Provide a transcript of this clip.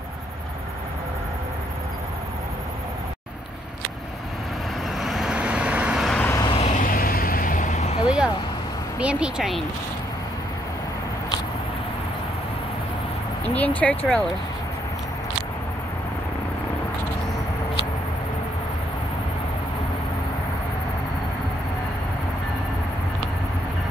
Here we go. B&P train. Indian Church Road.